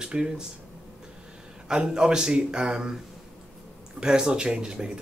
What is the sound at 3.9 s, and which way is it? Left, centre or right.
Speech, centre.